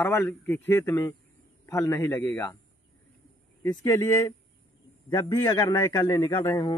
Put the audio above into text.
परवल के खेत में फल नहीं लगेगा। इसके लिए जब भी अगर नए कल्ले निकल रहे हों।